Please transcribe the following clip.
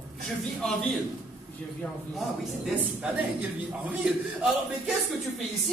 Je vis en ville. Je vis en ville. Ah oui, c'est un citadin, il vit en ville. Alors, mais qu'est-ce que tu fais ici?